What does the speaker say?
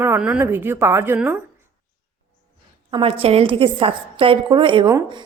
আমার অন্যান্য ভিডিও পাওয়ার জন্য আমার চ্যানেলটিকে সাবস্ক্রাইব করো এবং।